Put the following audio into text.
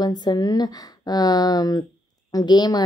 ಒಂದು ಸಣ್ಣ ಗೇಮ್.